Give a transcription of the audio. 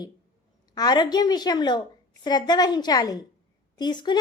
ఆరోగ్యం విషయంలో శ్రద్ధ వహించాలి. తీసుకునే